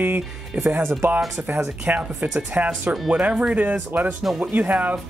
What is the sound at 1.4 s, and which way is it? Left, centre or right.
Speech, right.